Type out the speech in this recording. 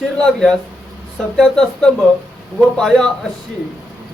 लागल्यास सत्याचा स्तंभ व पाया अशी.